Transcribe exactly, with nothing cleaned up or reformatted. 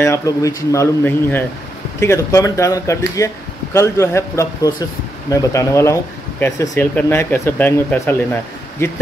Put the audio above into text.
आप लोगों को भी चीज़ मालूम नहीं है, ठीक है। तो कमेंट डालना कर दीजिए। कल जो है पूरा प्रोसेस मैं बताने वाला हूँ, कैसे सेल करना है, कैसे बैंक में पैसा लेना है। जितना।